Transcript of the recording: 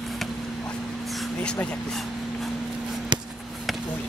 És megyek vissza. Úgy.